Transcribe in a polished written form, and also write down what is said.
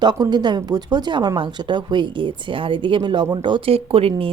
তখন কিন্তু আমি বুঝবো যে আমার মাংসটা হয়ে গিয়েছে। আর এদিকে আমি লবণটাও চেক করে নিয়ে।